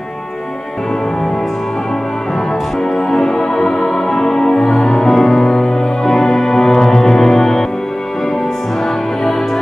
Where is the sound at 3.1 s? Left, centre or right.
Centre.